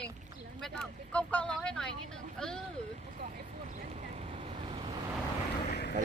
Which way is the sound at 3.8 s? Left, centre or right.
Right.